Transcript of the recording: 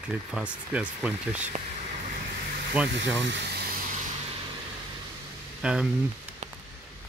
Okay, passt. Der ist freundlich. Freundlicher Hund.